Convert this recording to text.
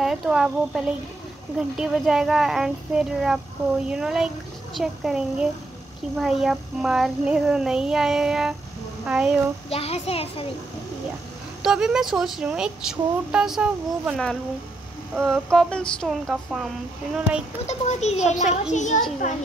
है तो आप वो पहले घंटी बजाएगा एंड फिर आपको like check करेंगे कि भाई आप मारने तो नहीं आए हो या आए हो। यहाँ से ऐसा दिखता है। या तो अभी मैं सोच रही हूँ एक छोटा सा वो बना लूँ, कॉबल स्टोन का farm, like वो तो बहुत इजी है, लावा चाहिए सबसे इजी चीज़ है। और पानी।